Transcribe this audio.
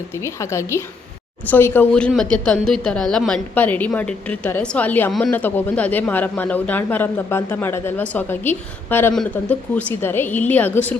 ಹಾಗಾಗಿ ಸೊ ಈಗ ಊರಿನ ಮಧ್ಯೆ ತಂದು ಈ ಥರ ಎಲ್ಲ ಮಂಟಪ ರೆಡಿ ಮಾಡಿಟ್ಟಿರ್ತಾರೆ. ಸೊ ಅಲ್ಲಿ ಅಮ್ಮನ್ನ ತಗೊಬಂದು ಅದೇ ಮಾರಮ್ಮ, ನಾವು ನಾಡು ಮಾರಮ್ಮನ ಹಬ್ಬ ಅಂತ ಮಾಡೋದಲ್ವ, ಸೊ ಹಾಗಾಗಿ ಮಾರಮ್ಮನ ತಂದು ಕೂರಿಸಿದ್ದಾರೆ. ಇಲ್ಲಿ ಅಗಸರು.